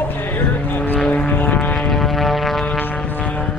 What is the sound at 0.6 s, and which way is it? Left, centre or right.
Vehicle, left.